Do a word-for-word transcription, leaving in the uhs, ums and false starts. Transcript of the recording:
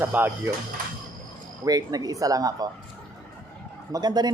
Sa Baguio. Wait, nag-iisa lang ako. Maganda rin.